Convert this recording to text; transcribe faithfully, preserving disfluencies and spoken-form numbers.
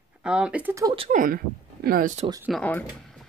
Um, is the torch on? No, the torch is not on.